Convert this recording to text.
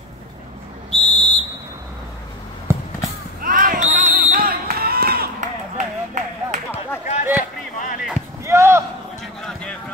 Va bene, dai.